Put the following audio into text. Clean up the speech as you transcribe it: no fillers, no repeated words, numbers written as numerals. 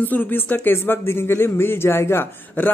Rupees का cashback देखने के लिए मिल जाएगा।